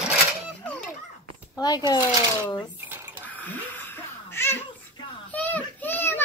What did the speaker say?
Legos.